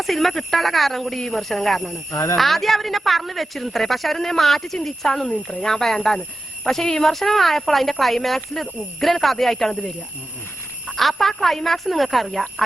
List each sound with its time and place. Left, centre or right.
0.0 s a woman's voice: centre
10.8 s a woman's voice: centre